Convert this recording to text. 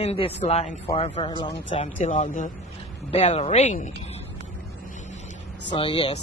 In this line for a very long time till all the bell ring. So yes.